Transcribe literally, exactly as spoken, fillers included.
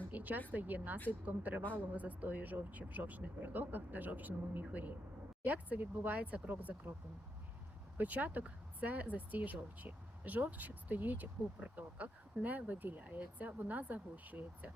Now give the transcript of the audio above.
І часто є наслідком тривалого застою жовчі в жовчних протоках та жовчному міхурі. Як це відбувається крок за кроком? Початок – це застій жовчі. Жовч стоїть у протоках, не виділяється, вона загущується.